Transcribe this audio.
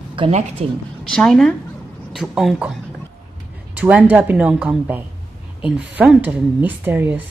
Connecting China to Hong Kong, to end up in Hong Kong Bay, in front of a mysterious